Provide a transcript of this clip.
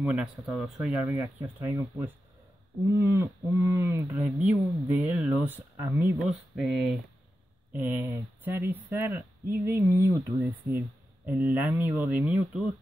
Buenas a todos, soy Albi y aquí os traigo pues un review de los amiibos de Charizard y de Mewtwo, es decir, el amiibo de Mewtwo.